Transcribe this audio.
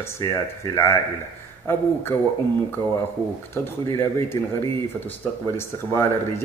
الشخصيات في العائلة، أبوك وأمك وأخوك. تدخل إلى بيت غريب فتستقبل استقبال الرجال.